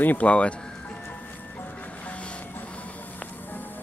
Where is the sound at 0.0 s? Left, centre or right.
Left.